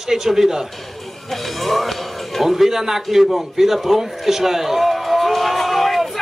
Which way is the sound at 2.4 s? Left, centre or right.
Centre.